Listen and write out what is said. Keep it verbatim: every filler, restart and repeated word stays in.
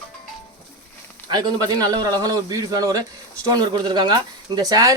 அதுக்கு வந்து பார்த்தீங்கன்னா நல்ல ஒரு அழகான ஒரு பியூட்டிஃபுல்லான ஒரு ஸ்டோன் ஒர்க் கொடுத்துருக்காங்க. இந்த saree.